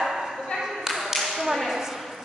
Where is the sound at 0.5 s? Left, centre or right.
Centre.